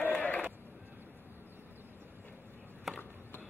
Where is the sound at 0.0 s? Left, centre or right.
Left.